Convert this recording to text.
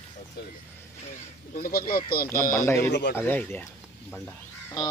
రెండు పక్కల వస్తుందంట. బండ ఏది? అదే ఇదే బండ.